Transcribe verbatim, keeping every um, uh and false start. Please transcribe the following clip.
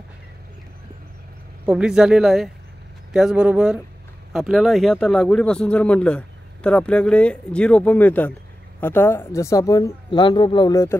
Publish झालेला आहे. त्याचबरोबर आपल्याला हे आता लागवडीपासून जर म्हटलं तर आपल्याकडे जी रोपं मिळतात, आता जसं आपण लहान रोप लावलं तर.